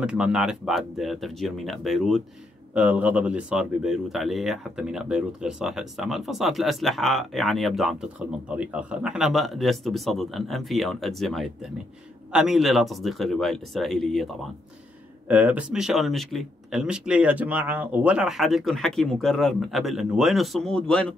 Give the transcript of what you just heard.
مثل ما بنعرف بعد تفجير ميناء بيروت، الغضب اللي صار ببيروت عليه، حتى ميناء بيروت غير صالح للاستعمال، فصارت الأسلحة يعني يبدو عم تدخل من طريق آخر. نحن ما لست بصدد أن أنفي أو أن أجزم هاي التهمة، أميل إلى تصديق الرواية الإسرائيلية طبعا. بس مش هون المشكلة. المشكلة يا جماعة، ولا رح أعد لكم حكي مكرر من قبل، إنه وين الصمود وين.